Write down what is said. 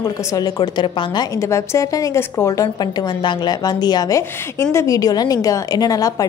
உங்களுக்கு சொல்லி கொடுத்துருப்பாங்க. இந்த வெப்சைட்டில் நீங்கள் ஸ்க்ரோல் டவுன் பண்ணிட்டு வந்தியாவே இந்த வீடியோவில் நீங்கள் என்னென்னலாம்.